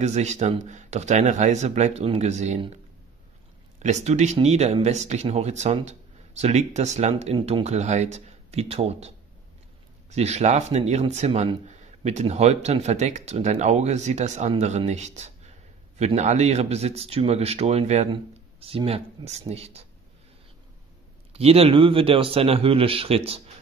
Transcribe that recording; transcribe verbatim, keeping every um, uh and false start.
Gesichtern, doch deine Reise bleibt ungesehen. Lässt du dich nieder im westlichen Horizont, so liegt das Land in Dunkelheit wie tot. Sie schlafen in ihren Zimmern, mit den Häuptern verdeckt, und ein Auge sieht das andere nicht. Würden alle ihre Besitztümer gestohlen werden, sie merkten's nicht. Jeder Löwe, der aus seiner Höhle schritt,